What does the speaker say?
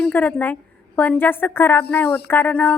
करत नाही, पण जास्त खराब नाही होत, कारण.